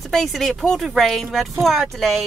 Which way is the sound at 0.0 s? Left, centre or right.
Centre.